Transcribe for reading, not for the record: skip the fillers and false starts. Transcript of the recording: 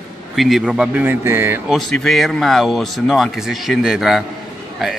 Quindi probabilmente o si ferma o se no, anche se scende tra.